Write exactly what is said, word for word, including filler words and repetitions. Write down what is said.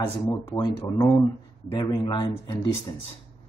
Azimuth point or known bearing lines and distance.